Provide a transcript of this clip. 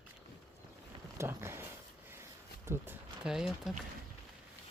Так. Тут тея так.